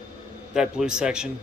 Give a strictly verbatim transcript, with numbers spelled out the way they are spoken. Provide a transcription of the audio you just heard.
That blue section.